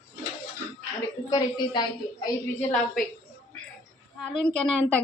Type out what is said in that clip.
ನೋಡಿ, cooker ಇಟ್ಟಿದ್ದಾಯ್ತು. 5 vigil ಆಗ್ಬೇಕು. ಹಾಲಿನ ಕೆನೆ ಅಂತ.